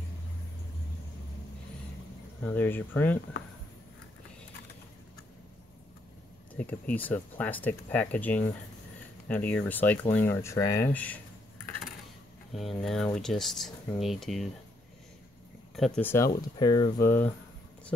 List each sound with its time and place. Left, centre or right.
2.4 s speech: centre
6.5 s speech: centre
12.5 s speech: centre
15.7 s speech: centre